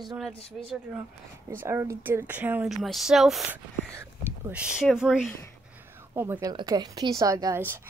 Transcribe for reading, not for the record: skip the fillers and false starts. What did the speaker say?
Don't have this research because I already did a challenge myself. I was shivering. Oh my god. Okay, peace out, guys.